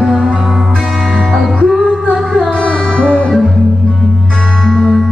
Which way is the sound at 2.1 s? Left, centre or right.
Centre.